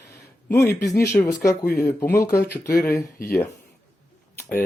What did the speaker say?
Ну і пізніше вискакує помилка 4E.